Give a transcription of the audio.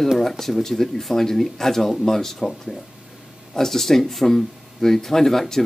Activity that you find in the adult mouse cochlea, as distinct from the kind of activity.